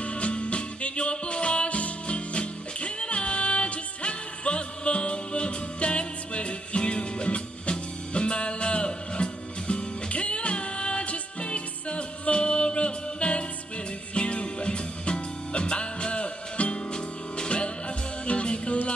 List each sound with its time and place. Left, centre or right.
0.0 s music: left